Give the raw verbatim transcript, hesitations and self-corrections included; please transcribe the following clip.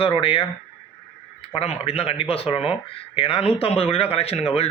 சாருடைய படம் அப்படின்னு தான் கண்டிப்பாக சொல்லணும். ஏன்னா நூற்றம்பது கோடி ரூபா கலெக்ஷனுங்க வேர்ல்டு.